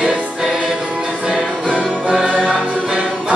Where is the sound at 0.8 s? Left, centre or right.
Right.